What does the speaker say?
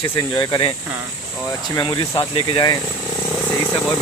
अच्छे से एंजॉय करें। हाँ। और अच्छी मेमोरीज साथ लेके जाएं, बस यही सब। और।